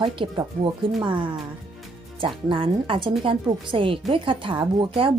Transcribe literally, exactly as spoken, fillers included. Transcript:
ค่อยเก็บดอกบัวขึ้นมา จากนั้นอาจจะมีการปลุกเสกด้วยคาถาบัวแก้ว